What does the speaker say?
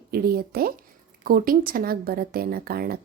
ಹಿಡಿಯುತ್ತೆ, ಕೋಟಿಂಗ್ ಚೆನ್ನಾಗಿ ಬರುತ್ತೆ ಅನ್ನೋ ಕಾರಣಕ್ಕೆ.